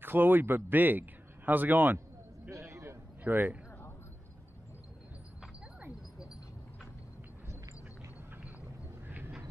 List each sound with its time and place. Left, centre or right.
0.0 s a man's voice: right
2.5 s a sound: right
3.3 s speech: right